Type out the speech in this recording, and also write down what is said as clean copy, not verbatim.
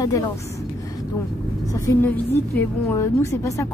Des Lances. Donc ça fait une visite, mais bon, nous c'est pas ça.